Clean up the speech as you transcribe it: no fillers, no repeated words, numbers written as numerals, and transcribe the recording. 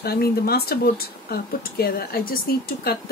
I mean the masterboard put together. I just need to cut